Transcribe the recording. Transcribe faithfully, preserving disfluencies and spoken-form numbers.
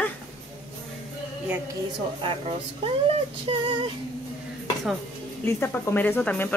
Y aquí hizo arroz con leche. So, lista para comer eso también, pero